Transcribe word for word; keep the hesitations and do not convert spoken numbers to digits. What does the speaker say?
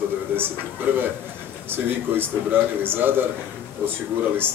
devedeset prve. Svi vi koji ste branili Zadar, osigurali ste